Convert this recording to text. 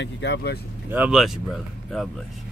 Thank you. God bless you. God bless you, brother. God bless you.